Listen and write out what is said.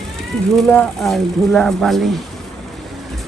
ধুলা আর ধুলা বালি।